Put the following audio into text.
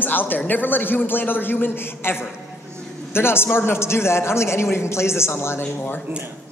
Out there. Never let a human play another human, ever. They're not smart enough to do that. I don't think anyone even plays this online anymore. No.